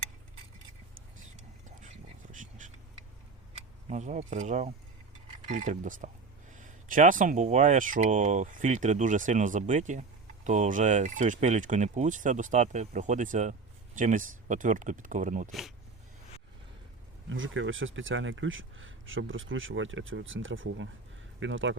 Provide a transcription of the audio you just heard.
Так, щоб було зручніше. Нажав, прижав, фільтрик достав. Часом буває, що фільтри дуже сильно забиті, то вже з цією шпилечкою не вийде достати, приходиться чимось отверткою підковернути. Мужики, ось спеціальний ключ, щоб розкручувати оцю центрофугу. Він отак.